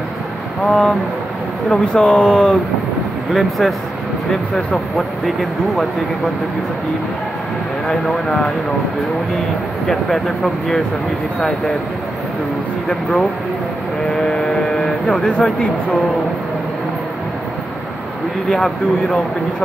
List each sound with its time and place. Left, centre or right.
0.7 s speech: centre
3.3 s speech: centre
4.3 s speech: centre
5.2 s speech: centre
7.9 s speech: centre
9.8 s speech: centre
12.8 s speech: centre
14.2 s vehicle: centre
15.4 s speech: centre
18.5 s speech: centre